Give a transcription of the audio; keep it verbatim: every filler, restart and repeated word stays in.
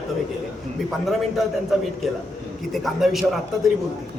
वक्तव्य केले. मी पंधरा मिनिटं त्यांचा वेट केला की ते कांदा विषयावर आत्ता तरी बोलतील.